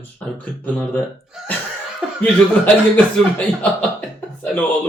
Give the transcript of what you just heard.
Hani Kırkpınar'da vücudun her yerine sürülen yağ. Sen o olur.